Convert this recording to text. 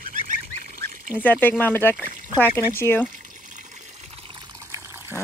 Is that big mama duck quacking at you?